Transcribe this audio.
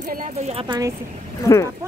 Helado ya aparece.